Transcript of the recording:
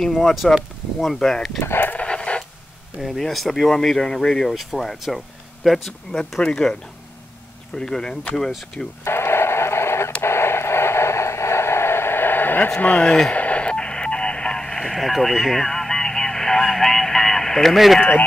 Watts up, one back. And the SWR meter on the radio is flat, so that's pretty good. It's pretty good. N2SQ. That's my, get back over here. But I made a